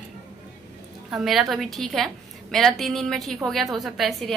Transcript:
अब मेरा तो अभी ठीक है, मेरा 3 दिन में ठीक हो गया, तो हो सकता है।